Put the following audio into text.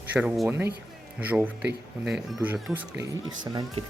Червоний, жовтий, вони дуже тусклі і синенький.